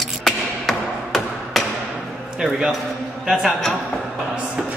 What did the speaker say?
There we go. That's out now.